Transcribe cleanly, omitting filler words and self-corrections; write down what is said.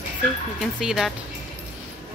See, you can see that.